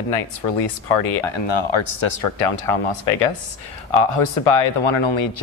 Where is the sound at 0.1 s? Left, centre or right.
Left.